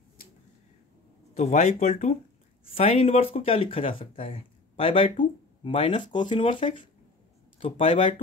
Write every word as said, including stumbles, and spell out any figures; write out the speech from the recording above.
तो y equal to sine inverse को क्या लिखा जा सकता है pi by two minus cos inverse x तो pi by two.